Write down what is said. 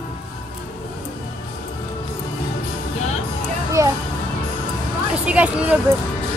Yeah. I see you guys in a little bit.